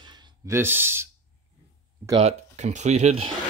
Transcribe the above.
This got completed.